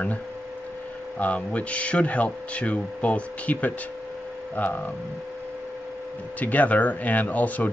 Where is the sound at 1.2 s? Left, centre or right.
Left.